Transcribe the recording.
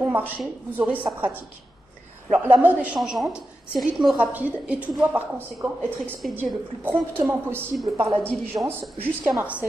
Bon marché, vous aurez sa pratique. Alors, la mode est changeante, ses rythmes rapides, et tout doit par conséquent être expédié le plus promptement possible par la diligence jusqu'à Marseille.